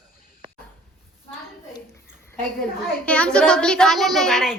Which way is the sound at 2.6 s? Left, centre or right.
Centre.